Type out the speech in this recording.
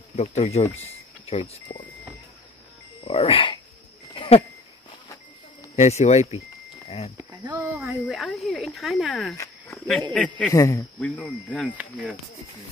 Dr. George Paul. Alright. Yes, si YP. Ayan. Hello, we are here in Hana. Yay. We don't dance here.